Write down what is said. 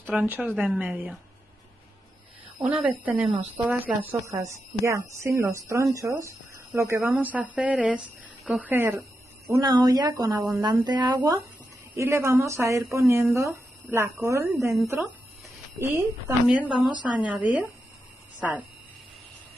Tronchos de en medio. Una vez tenemos todas las hojas ya sin los tronchos, lo que vamos a hacer es coger una olla con abundante agua y le vamos a ir poniendo la col dentro y también vamos a añadir sal.